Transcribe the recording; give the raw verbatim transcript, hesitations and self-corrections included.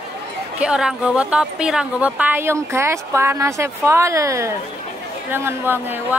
Ki ora nggawa topi, ora nggawa payung, guys, panase pol. Lengan wonge.